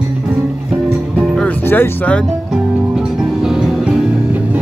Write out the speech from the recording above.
There's Jason.